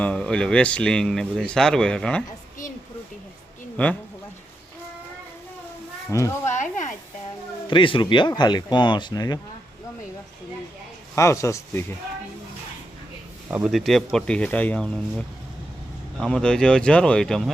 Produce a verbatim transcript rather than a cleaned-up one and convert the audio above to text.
ઓલે વેસલિંગ ને બધું સારું હોય હટાણે. આ સ્કિન ફ્રૂટી છે, સ્કિન. હે? હમ. જોવા આવ્યા આજ ત્યાં. ત્રીસ રૂપિયા ખાલી પાંચ ને જો. હા, ગમે એ વસ્તુ લઈ. હાવ સસ્તી છે. આ બધી ટેપ પટ્ટી છે ટાઈ આવને. આમાં તો હજી હજારો આઈટમ.